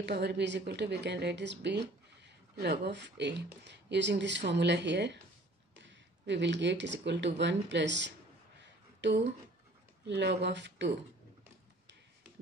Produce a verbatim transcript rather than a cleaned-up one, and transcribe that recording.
Power b is equal to, we can write this b log of a. Using this formula here, we will get is equal to one plus two log of two.